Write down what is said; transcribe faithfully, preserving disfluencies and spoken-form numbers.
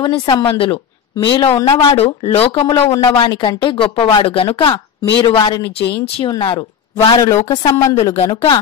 దేవుని సంబంధులు. మీలో ఉన్నవాడు లోకములో ఉన్నవాని కంటే గొప్పవాడు గనుక మీరు వారిని జయించి ఉన్నారు. వారు లోక సంబంధులు గనుక.